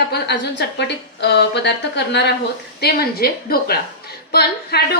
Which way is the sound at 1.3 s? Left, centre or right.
Left.